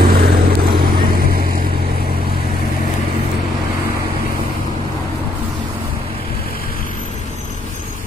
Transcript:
(no speech)